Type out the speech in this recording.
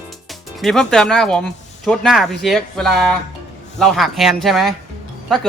มีเพิ่มเติมนะครับผมชุดหน้า PCX เวลา เราหักแฮนด์ใช่ไหม ถ้าเกิด